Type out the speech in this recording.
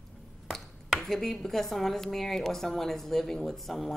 It could be because someone is married or someone is living with someone.